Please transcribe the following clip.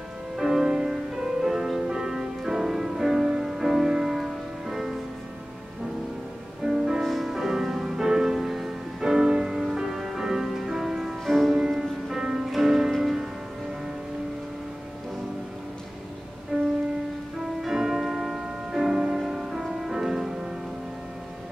(no speech)